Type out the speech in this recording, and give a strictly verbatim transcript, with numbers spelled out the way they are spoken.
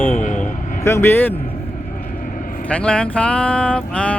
เครื่องบิน แข็งแรงครับอ่า